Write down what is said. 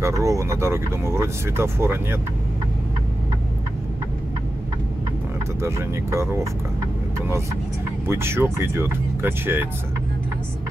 Корова на дороге. Думаю, вроде светофора нет. Но это даже не коровка. Это у нас бычок идет, качается.